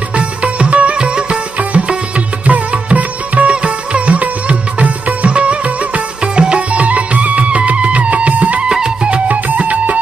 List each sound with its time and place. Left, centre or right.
0.1 s music: right
1.6 s music: right
8.6 s music: right
9.3 s music: right